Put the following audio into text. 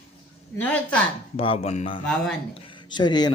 நோய்தான். பாபண்ணா. பவானி. சரி.